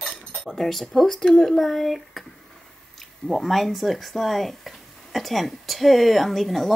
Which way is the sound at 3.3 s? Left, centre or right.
Centre.